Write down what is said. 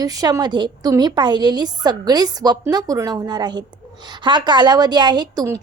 आयुष्यामध्ये तुम्ही पाहिलेली सगळी स्वप्न पूर्ण होणार आहेत. हा कालावधी आहे.